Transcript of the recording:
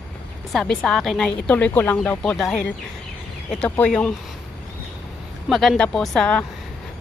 Sabi sa akin ay ituloy ko lang daw po dahil ito po yung maganda po sa